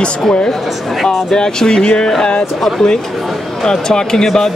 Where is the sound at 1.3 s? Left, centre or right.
Left.